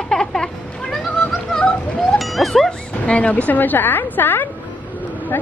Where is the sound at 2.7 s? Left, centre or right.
Left.